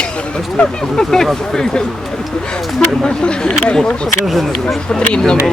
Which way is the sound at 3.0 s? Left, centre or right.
Left.